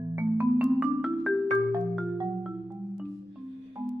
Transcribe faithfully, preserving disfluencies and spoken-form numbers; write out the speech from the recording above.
(no speech)